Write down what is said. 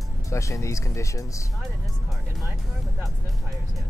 Especially in these conditions. Not in this car. In my car without snow tires, yes.